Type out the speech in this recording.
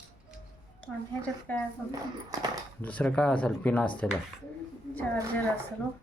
आणि ह्याच्यात काय अजून? दुसरं काय असेल, पिन असतेला. चार्जर असेल हो.